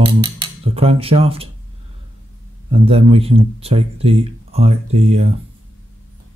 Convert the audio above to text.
The crankshaft, and then we can take the